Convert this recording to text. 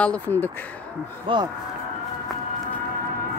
Yağlı fındık. Bak.